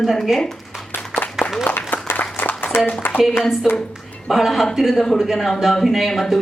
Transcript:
ನನಗೆ ಸರ್, ಹೇಗನ್ಸ್ತು ಬಹಳ ಹತ್ತಿರದ ಹುಡುಗನ ಒಂದು ಅಭಿನಯ ಮತ್ತು?